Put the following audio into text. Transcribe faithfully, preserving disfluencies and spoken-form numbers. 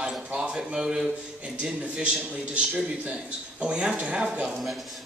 The profit motive and didn't efficiently distribute things. And we have to have government.